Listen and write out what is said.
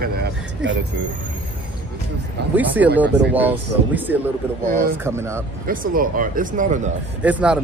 Attitude. We see a little bit of walls though. We see a little bit of walls coming up. It's a little art. It's not enough. It's not.